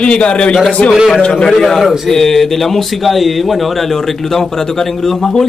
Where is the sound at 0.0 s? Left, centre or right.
Left.